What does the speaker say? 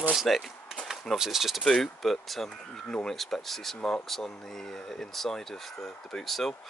Nice nick. And obviously it's just a boot, but you'd normally expect to see some marks on the inside of the boot sill.